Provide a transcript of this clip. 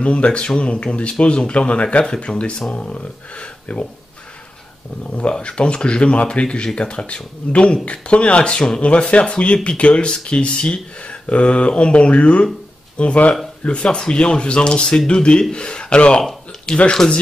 Nombre d'actions dont on dispose. Donc là, on en a 4 et puis on descend. Mais bon, je pense que je vais me rappeler que j'ai 4 actions. Donc, première action, on va faire fouiller Pickles, qui est ici, en banlieue. On va le faire fouiller en lui faisant lancer 2 dés. Alors, il va choisir.